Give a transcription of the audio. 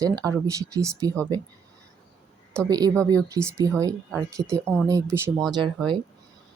আরও বেশি ক্রিস্পি হবে। তবে এভাবেও ক্রিস্পি হয় আর খেতে অনেক বেশি মজার হয়।